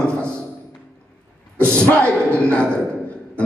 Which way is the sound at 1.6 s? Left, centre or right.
Centre.